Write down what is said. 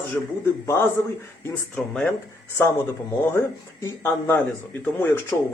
Вже буде базовий інструмент самодопомоги і аналізу. І тому, якщо у